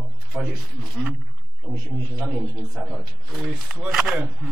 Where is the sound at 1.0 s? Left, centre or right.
Centre.